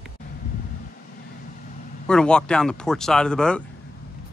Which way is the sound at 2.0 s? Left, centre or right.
Centre.